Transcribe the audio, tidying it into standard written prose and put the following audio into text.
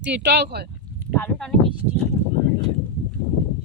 টক হয়। আলুটা অনেক মিষ্টি।